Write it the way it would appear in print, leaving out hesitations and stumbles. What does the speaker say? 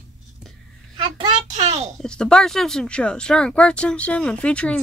It's the Bart Simpson Show, starring Bart Simpson and featuring